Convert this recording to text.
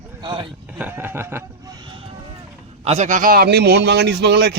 আচ্ছা কাকা, আপনি মোহনবাগান ইস্টবেঙ্গলের।